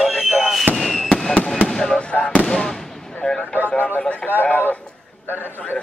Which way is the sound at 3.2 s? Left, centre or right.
Left.